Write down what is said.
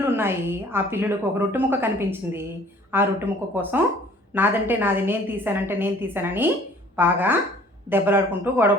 ఉన్నాయి. ఆ పిల్లులకు ఒక రొట్టె ముక్క కనిపించింది. ఆ రొట్టె ముక్క కోసం నాదంటే నాది, నేను తీసానంటే నేను తీసానని బాగా దెబ్బలాడుకుంటూ గొడవ.